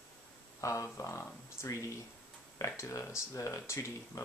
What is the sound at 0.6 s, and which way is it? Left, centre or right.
Speech, left.